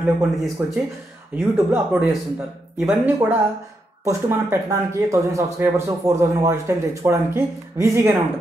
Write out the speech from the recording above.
కొన్ని తీసుకొచ్చి యూట్యూబ్లో అప్లోడ్ చేస్తుంటారు. ఇవన్నీ కూడా ఫస్ట్ మనం పెట్టడానికి 1000 subscribers, 4000 watch time తెచ్చుకోవడానికి ఈజీగానే ఉంటుంది.